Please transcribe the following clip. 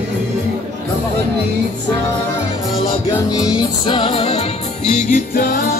Kafanica, laganica i gitara.